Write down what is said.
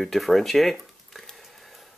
Differentiate.